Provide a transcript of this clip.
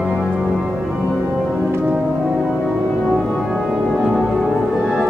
(no speech)